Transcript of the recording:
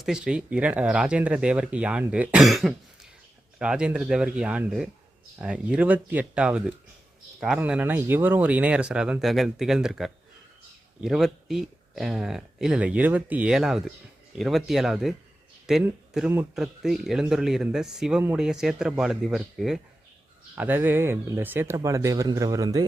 ஸ்ரீ ராஜேந்திர தேவருக்கு ஆண்டு, ராஜேந்திர தேவருக்கு ஆண்டு 28வது. காரணம் என்னென்னா இவரும் ஒரு இணையரசராக தான் திகழ்ந்திருக்கார். 27வது தென் திருமுற்றத்து எழுந்தருளியிருந்த சிவமுடைய சேத்திரபால தேவருக்கு, அதாவது இந்த சேத்திரபால தேவருங்கிறவர் வந்து